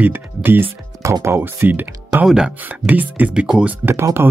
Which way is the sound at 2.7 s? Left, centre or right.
Right.